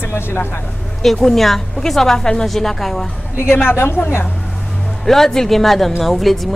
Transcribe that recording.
Manje lakay la. E kounya, poukisa w pa fè l manje lakay ou a? Li gen madanm kounya. Lè w di l gen madanm nan, ou vle di.